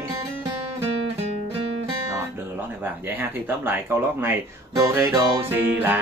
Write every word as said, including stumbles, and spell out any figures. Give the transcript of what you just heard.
Rồi, đưa lót này vào vậy ha. Thì tóm lại câu lót này: do re do si la.